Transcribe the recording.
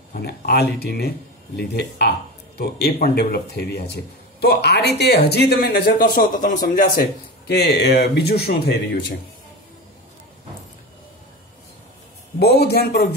અને આ લીટીને લીધે આ, તો એ પણ ડેવલપ થઈ રહ્યા છે. તો આ રીતે હજી તમે નજર કરશો તો તમને સમજાશે કે બીજું શું થઈ રહ્યું છે. બહુ ધ્યાનપૂર્વક.